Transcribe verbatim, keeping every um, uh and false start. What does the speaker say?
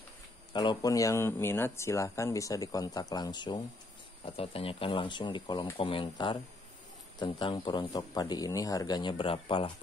Kalaupun yang minat silahkan bisa dikontak langsung atau tanyakan langsung di kolom komentar tentang perontok padi ini harganya berapa lah.